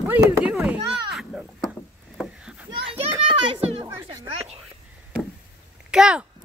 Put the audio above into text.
What are you doing? You know how I slipped the first time, right? Go.